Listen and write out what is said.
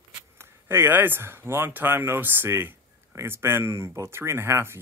Hey guys, long time no see. I think it's been about 3.5